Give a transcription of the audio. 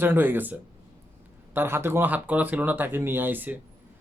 হয়ে গেছে, তার হাতে কোনো হাত করা ছিল না, তাকে নিয়ে আইছে।